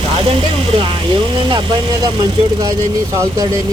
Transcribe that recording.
కాదంటే ఇప్పుడు ఏముందండి, అబ్బాయి మీద మంచోడు కాదని సాగుతాడని.